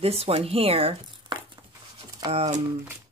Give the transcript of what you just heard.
This one here,